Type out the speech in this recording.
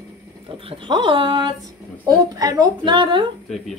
Dat gaat hard. Op en op naar de... 2, 4.